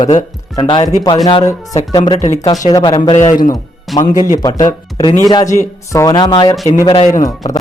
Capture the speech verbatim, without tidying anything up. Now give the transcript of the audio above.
രണ്ടായിരത്തി പതിനാറ് സെപ്റ്റംബറിൽ ടെലികാസ്റ്റ് ചെയ്ത പരമ്പരയായിരുന്നു മംഗല്യപ്പട്ട്. റിനി രാജ്, സോന നായർ എന്നിവരായിരുന്നു പ്രധാന.